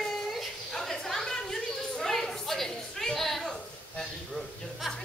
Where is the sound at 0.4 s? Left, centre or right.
Centre.